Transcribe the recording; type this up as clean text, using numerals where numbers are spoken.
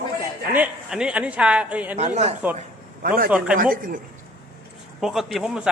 อันนี้ชาเอ้ยอันนี้นมสด นมสดไข่มุก ปกติผมใส่